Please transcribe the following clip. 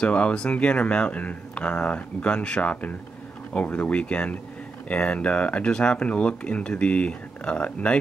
So I was in Gander Mountain gun shopping over the weekend, and I just happened to look into the knife.